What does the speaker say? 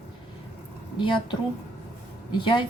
Я тру